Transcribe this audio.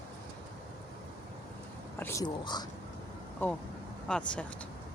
Археолог. О, а це хто?